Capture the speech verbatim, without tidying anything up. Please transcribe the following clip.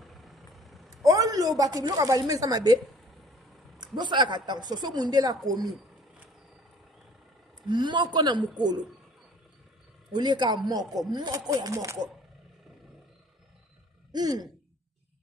Olobaka biloko ya balima eza mabe, bosalaka attention. So mondele akomi moko na mokolo, olieka moko moko ya moko mm.